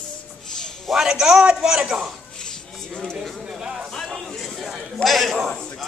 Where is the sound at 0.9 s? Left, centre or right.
Centre.